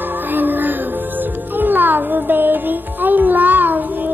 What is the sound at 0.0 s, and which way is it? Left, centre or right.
Music, right.